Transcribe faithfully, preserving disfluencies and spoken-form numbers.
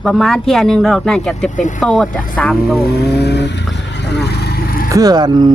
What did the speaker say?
ประมาณเที่ยหนึงดอกนั่นก็จะเป็นโต๊ดจ้ะสามโต อืม ประมาณ คืออัน